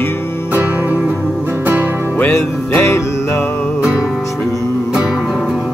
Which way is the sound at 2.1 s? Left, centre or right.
Left.